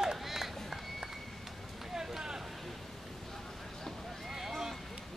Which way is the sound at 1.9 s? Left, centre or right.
Centre.